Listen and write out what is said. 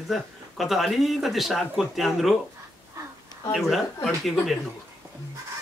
त कता अलिकति सागको त्यान्द्रो एउटा अड्किएको भेट्नुभयो।